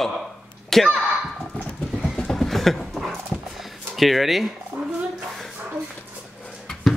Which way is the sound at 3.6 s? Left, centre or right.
Centre.